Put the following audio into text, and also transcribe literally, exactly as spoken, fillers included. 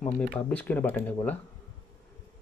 මම මේ පබ්ලිෂ් කියන බටන් එක ඔබලා.